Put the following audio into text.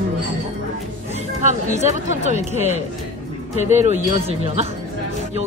한 이제부터는 좀 이렇게 대대로 이어지려나?